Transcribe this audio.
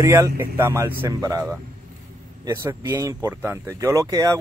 Está mal sembrada. Eso es bien importante. Yo lo que hago